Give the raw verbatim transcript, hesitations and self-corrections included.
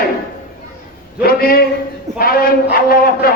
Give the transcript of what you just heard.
যদি পারেন আল্লাহ।